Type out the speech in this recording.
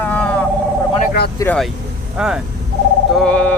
অনেক রাত্রিরে হয়। হ্যাঁ, তো।